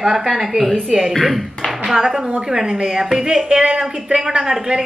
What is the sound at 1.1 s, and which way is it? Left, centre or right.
Speech, centre.